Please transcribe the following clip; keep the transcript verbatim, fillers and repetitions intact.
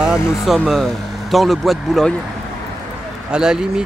Nous sommes dans le bois de Boulogne, à la limite.